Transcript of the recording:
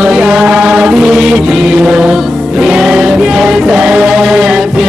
Gloria di Dio riempie il tempio.